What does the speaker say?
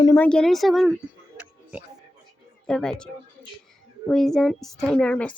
Yanıma gelirse ben döveceğim. O yüzden istemiyorum.